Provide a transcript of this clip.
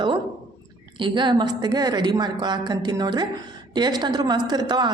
ಈಗ ಮಸ್ತಿಗೆ ರೆಡಿ ಮಾಡ್ಕೊಳಕಂತೀನಿ ನೋಡ್ರಿ. ಟೇಸ್ಟ್ ಅಂತೂ ಮಸ್ತ್ ಇರ್ತಾವೆ.